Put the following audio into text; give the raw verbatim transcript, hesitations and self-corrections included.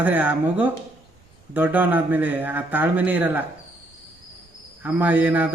ಆದರೆ ಆ ಮಗು ದೊಡ್ಡವನಾದ್ಮೇಲೆ ಆ ತಾಳ್ಮೆನೇ ಇರಲ್ಲ. ಅಮ್ಮ ಏನಾದರೂ.